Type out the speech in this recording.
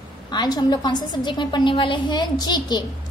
आज हम लोग कौन से सब्जेक्ट में पढ़ने वाले हैं? जीके।